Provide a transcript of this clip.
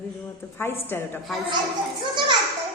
মতো 5 স্টার, ওটা 5 স্টার। ছোট।